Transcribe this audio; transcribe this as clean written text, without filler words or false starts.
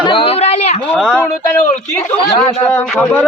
હું કોણ તને ઓળખી તું? ના, ના, ખબર.